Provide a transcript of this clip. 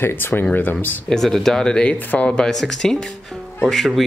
Swing rhythms. Is it a dotted eighth followed by a 16th? Or should we